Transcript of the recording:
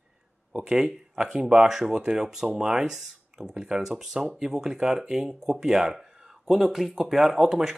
Ok? Aqui embaixo eu vou ter a opção mais, então vou clicar nessa opção e vou clicar em copiar. Quando eu clico em copiar, automaticamente